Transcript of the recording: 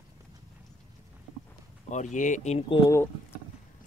और ये इनको।